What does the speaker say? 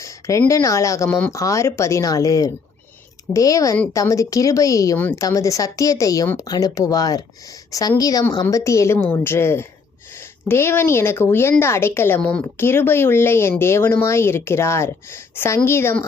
2 நாளாகமம் 6:14. தேவன் தமது கிருபையையும் தமது சத்தியத்தையும் அனுப்புவார். சங்கீதம் 57:3. தேவன் எனக்கு உயர்ந்த அடைக்கலமும் கிருபையுள்ள என் தேவனுமாயிருக்கிறார். சங்கீதம்.